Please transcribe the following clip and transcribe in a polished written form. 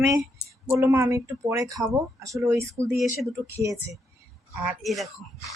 মেয়ে বললো মা আমি একটু পরে খাবো, আসলে ওই স্কুল দিয়ে এসে দুটো খেয়েছে। আর এ দেখো।